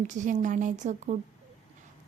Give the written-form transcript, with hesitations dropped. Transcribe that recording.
शेंगदाण्याचं कूट.